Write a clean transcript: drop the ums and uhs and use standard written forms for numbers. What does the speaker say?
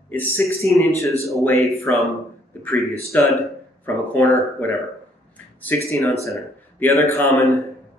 is 16 inches away from the previous stud, from a corner, whatever. 16 on center. The other common